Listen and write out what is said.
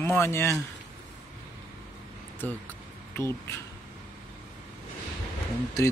Германия. Так, тут